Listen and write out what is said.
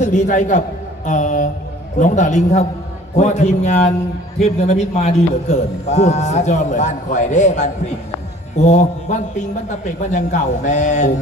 สึกดีใจกับ น้องดาริงครับ เพราะว่าทีมงานเทพเนรมิตมาดีเหลือเกินพูดสุดยอดเลย บ้านข่อยเด้บ้านปริง โอ้บ้านปิงบ้านตะเป็กบ้านยังเก่า แม่ โอ